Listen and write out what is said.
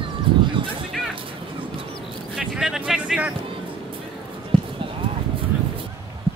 Chelsea.